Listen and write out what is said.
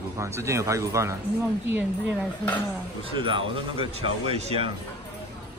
骨饭，这间有排骨饭了。你忘记了？你之前来吃过了。不是的，我说那个调味香。